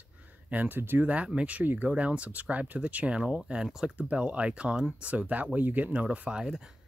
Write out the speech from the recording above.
And to do that, make sure you go down, subscribe to the channel, and click the bell icon so that way you get notified.